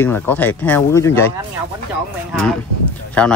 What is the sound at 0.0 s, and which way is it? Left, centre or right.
Speech, centre.